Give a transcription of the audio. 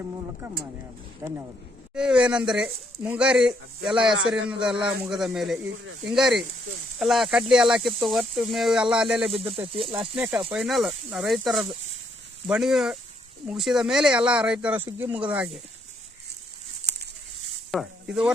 ಮೂಲಕ ಧನ್ಯವಾದ. ಏನಂದರೆ ಮುಂಗಾರಿ ಎಲ್ಲ ಹೆಸರಿನದೆಲ್ಲ ಮುಗಿದ ಮೇಲೆ ಈ ಹಿಂಗಾರಿ ಎಲ್ಲ ಕಡ್ಲಿ ಎಲ್ಲ ಕಿತ್ತು ಒತ್ತು ಮೇವು ಎಲ್ಲ ಅಲ್ಲಲ್ಲೇ ಬಿದ್ದಿರ್ತೈತಿ. ಲಾಸ್ಟ್ನೇ ಫೈನಲ್ ರೈತರ ಬಣಿವೆ ಮುಗಿಸಿದ ಮೇಲೆ ಎಲ್ಲ ರೈತರ ಸುಗ್ಗಿ ಮುಗಿದ ಹಾಗೆ ಇದು.